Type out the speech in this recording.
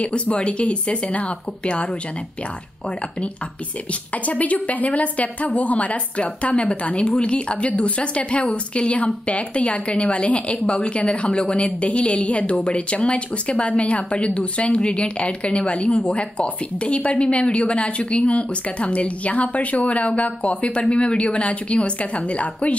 उस बॉडी के हिस्से से ना आपको प्यार हो जाना है, प्यार, और अपनी आपी से भी। अच्छा भाई, जो पहले वाला स्टेप था वो हमारा स्क्रब था, मैं बताना ही भूल गई। अब जो दूसरा स्टेप है उसके लिए हम पैक तैयार करने वाले हैं। एक बाउल के अंदर हम लोगों ने दही ले ली है 2 बड़े चम्मच। उसके बाद मैं यहाँ पर जो दूसरा इंग्रेडिएंट ऐड करने वाली हूँ वो है कॉफी। दही पर भी मैं वीडियो बना चुकी हूँ, उसका थंबनेल यहाँ पर शो हो रहा होगा। कॉफी पर भी मैं वीडियो बना चुकी हूँ, उसका थंबनेल आपको